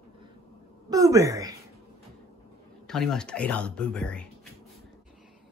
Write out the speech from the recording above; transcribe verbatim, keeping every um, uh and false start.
Booberry. Tony must have ate all the blueberry.